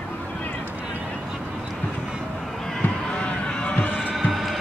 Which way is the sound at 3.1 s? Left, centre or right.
Left.